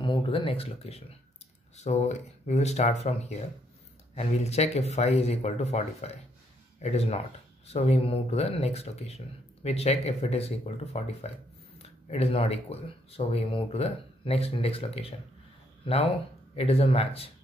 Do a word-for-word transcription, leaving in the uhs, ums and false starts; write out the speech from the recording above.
Move to the next location. So we will start from here and we'll check if five is equal to forty-five. It is not. So we move to the next location. We check if it is equal to forty-five. It is not equal. So we move to the next index location. Now it is a match.